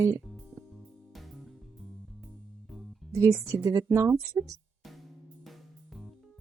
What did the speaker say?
219.